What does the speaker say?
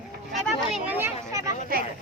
ใช่ปะผลิตนั้นเนี่ยใช่ปะ